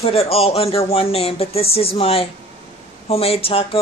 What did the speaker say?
Put it all under one name, but this is my homemade taco.